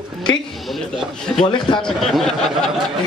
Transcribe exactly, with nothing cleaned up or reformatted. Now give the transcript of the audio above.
Kiek, waar ligt dat?